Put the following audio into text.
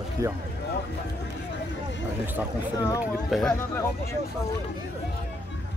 Aqui, ó. A gente está conferindo aqui de pé.